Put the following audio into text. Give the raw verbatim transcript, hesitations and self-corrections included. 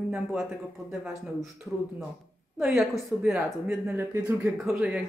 Powinnam była tego podlewać, no już trudno. No i jakoś sobie radzą. Jedne lepiej, drugie gorzej, jak